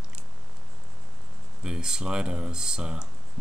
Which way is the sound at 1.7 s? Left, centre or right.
Centre.